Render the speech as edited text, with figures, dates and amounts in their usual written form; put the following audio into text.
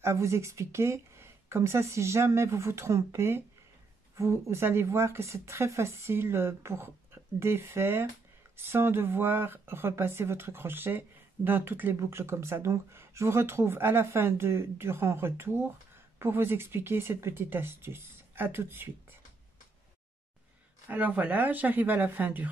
À vous expliquer. Comme ça, si jamais vous vous trompez, vous allez voir que c'est très facile pour défaire sans devoir repasser votre crochet dans toutes les boucles comme ça. Donc, je vous retrouve à la fin du rang retour pour vous expliquer cette petite astuce. À tout de suite. Alors voilà, j'arrive à la fin du